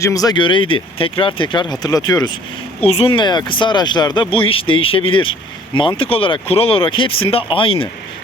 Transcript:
Aracımıza göreydi. Tekrar tekrar hatırlatıyoruz. Uzun veya kısa araçlarda bu iş değişebilir. Mantık olarak, kural olarak hepsinde aynı.